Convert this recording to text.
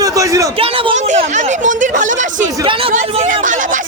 কেন বলবো না? আমি মন্দির ভালোবাসি। কেন বলবো না? ভালোবাসি।